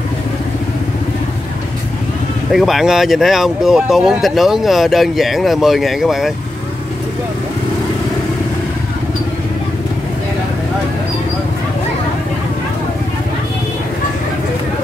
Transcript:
Đây các bạn nhìn thấy không, tô bún thịt nướng đơn giản là 10.000 các bạn ơi.